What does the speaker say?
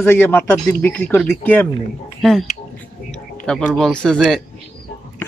যাইয়া মাথার ডিম বিক্রি করবি কেমনে? হ্যাঁ। তারপর বলছে যে।